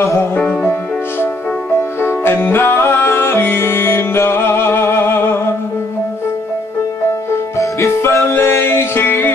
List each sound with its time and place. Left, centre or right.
0.4 s music: left
2.0 s music: left
7.5 s music: left